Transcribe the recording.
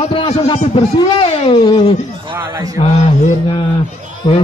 Langsung sapu bersih. Akhirnya.